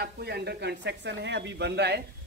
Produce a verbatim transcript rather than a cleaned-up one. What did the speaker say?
आपको ये under construction है, अभी बन रहा है।